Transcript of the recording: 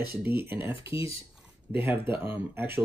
S, D, and F keys. They have the actual